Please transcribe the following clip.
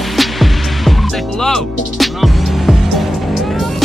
Say hello.